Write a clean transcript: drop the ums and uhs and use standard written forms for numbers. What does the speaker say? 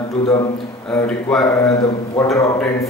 To the water obtained.